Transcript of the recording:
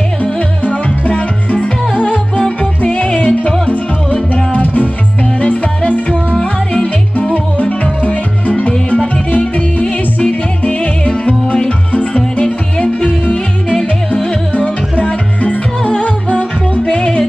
În prag, să vă pup pe toți cu drag, să răsară soarele cu noi, departe de griji și de nevoi, să ne fie binele în prag, să vă pup pe